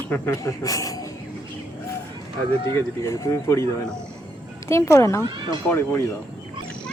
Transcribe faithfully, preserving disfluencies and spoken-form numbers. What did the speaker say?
আচ্ছা ঠিক আছে, ঠিক আছে, তুমি পরিয়ে দেবে না। তুমি পরে নাও। না, পরে পরিয়ে দাও।